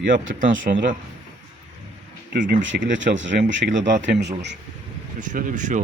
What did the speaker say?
Yaptıktan sonra düzgün bir şekilde çalışır. Yani bu şekilde daha temiz olur. Şimdi şöyle bir şey oldu.